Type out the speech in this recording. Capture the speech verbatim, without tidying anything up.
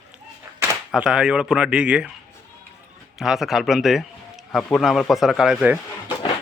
आता हा एवढा पूर्ण ढीग आहे, हा असा खालपर्यंत आहे. हा पूर्ण आम्हाला पसारा काढायचा आहे.